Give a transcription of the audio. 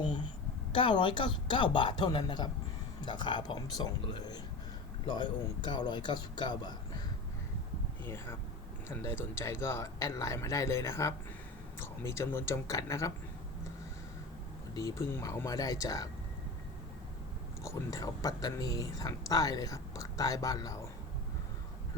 999 บาทเท่านั้นนะครับ ราคาพร้อมส่งเลย100องค์999 บาท นี่ครับ ท่านใดสนใจก็ add ไลน์มาได้เลยนะครับ ของมีจำนวนจำกัดนะครับพอดีเพิ่งเหมามาได้จาก คนแถวปัตตานีทางใต้เลยครับปักใต้บ้านเรา